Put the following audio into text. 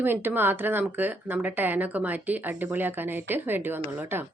Minute മാത്രമേ നമുക്ക് നമ്മുടെ ടാനൊക്കെ മാറ്റി അടിപൊളിയാക്കാനായിട്ട് വേണ്ടി വന്നുള്ളൂ കേട്ടോ.